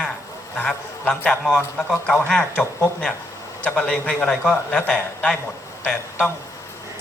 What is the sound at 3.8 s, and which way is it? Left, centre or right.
A man's voice, left.